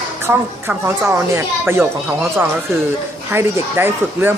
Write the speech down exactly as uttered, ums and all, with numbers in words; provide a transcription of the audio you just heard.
ข้องคำคล้องจองเนี่ยประโยชน์ของคำคล้องจองก็คือ ให้เด็กๆได้ฝึกเรื่อง